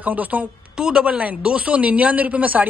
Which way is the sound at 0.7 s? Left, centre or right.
Centre.